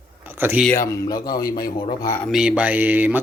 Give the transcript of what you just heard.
กระเทียมแล้วก็มีใบโหระพา มีใบมะ